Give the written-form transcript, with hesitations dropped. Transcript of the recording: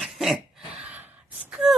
School.